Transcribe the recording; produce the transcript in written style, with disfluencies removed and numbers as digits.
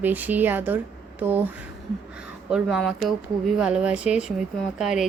বেশি আদর। তো ওর মামাকেও খুবই ভালোবাসে, সুমিত মামাকে। আর এই